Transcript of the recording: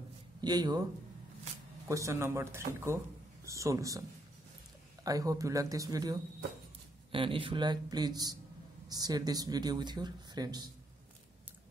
यही हो question number 3 को solution. I hope you like this video, and if you like, please share this video with your friends.